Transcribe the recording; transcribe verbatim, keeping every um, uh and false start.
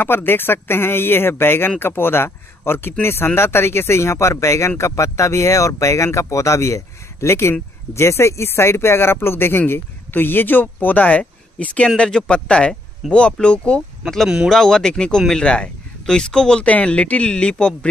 यहाँ पर देख सकते हैं ये है बैगन का पौधा और कितनी शानदार तरीके से यहाँ पर बैगन का पत्ता भी है और बैगन का पौधा भी है। लेकिन जैसे इस साइड पे अगर आप लोग देखेंगे तो ये जो पौधा है इसके अंदर जो पत्ता है वो आप लोगों को मतलब मुड़ा हुआ देखने को मिल रहा है। तो इसको बोलते हैं little leaf of.